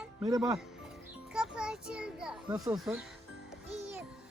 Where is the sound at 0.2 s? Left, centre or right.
Centre.